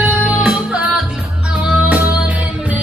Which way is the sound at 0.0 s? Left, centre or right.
Right.